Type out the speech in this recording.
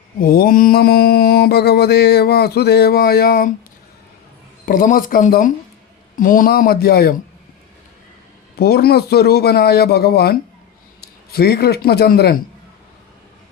ഓം നമോ ഭഗവതേ വാസുദേവായ. പ്രഥമസ്കന്ധം മൂന്നാം അധ്യായം. പൂർണ്ണസ്വരൂപനായ ഭഗവാൻ ശ്രീകൃഷ്ണചന്ദ്രൻ.